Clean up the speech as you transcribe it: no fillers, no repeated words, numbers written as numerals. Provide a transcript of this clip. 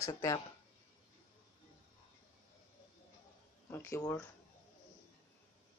सकते हैं आप कीबोर्ड।